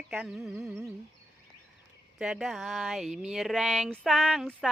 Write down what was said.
กัน จะได้มีแรงสร้างส